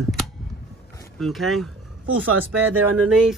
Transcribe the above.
Okay, full size spare there underneath.